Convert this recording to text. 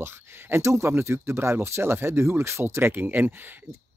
En toen kwam natuurlijk de bruiloft zelf, de huwelijksvoltrekking. En